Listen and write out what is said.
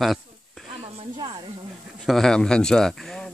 Ah, ma a mangiare? A mangiare.